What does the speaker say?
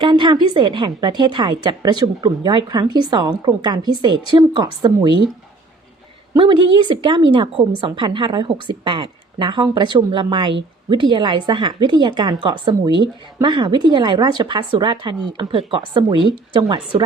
การทางพิเศษแห่งประเทศไทยจัดประชุมกลุ่มย่อยครั้งที่ 2 โครงการพิเศษเชื่อมเกาะสมุย เมื่อวันที่ 29 มีนาคม 2568 ณ ห้องประชุมละไม วิทยาลัยสหวิทยาการเกาะสมุย มหาวิทยาลัยราชภัฏสุราษฎร์ธานี อำเภอเกาะสมุย จังหวัดสุรา